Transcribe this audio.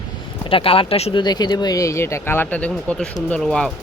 এটা কালারটা শুধু দেখিয়ে দেবো। এই যে এটা কালারটা দেখুন কত সুন্দর, ওয়াও।